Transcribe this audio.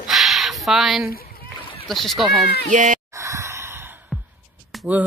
Fine. Let's just go home. Yeah. Whoa.